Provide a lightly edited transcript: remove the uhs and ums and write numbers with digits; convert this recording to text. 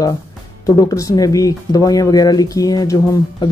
तो डॉक्टर्स ने भी दवाइयाँ वगैरह लिखी हैं जो हम।